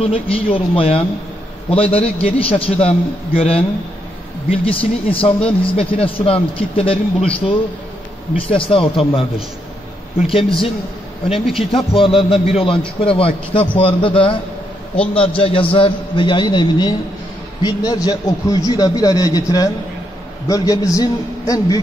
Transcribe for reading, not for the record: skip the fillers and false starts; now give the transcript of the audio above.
İyi yorumlayan, olayları geniş açıdan gören, bilgisini insanlığın hizmetine sunan kitlelerin buluştuğu müstesna ortamlardır. Ülkemizin önemli kitap fuarlarından biri olan Çukurova Kitap Fuarı'nda da onlarca yazar ve yayın evini binlerce okuyucuyla bir araya getiren bölgemizin en büyük